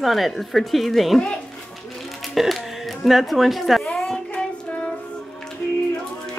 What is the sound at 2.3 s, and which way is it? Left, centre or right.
Speech, centre.